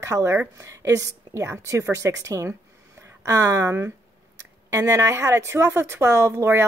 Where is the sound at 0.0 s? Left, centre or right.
Right.